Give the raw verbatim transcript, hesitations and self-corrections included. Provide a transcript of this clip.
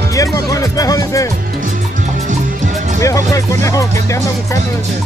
Guillermo con el espejo dice. Cuidado con el conejo que te anda buscando, dice.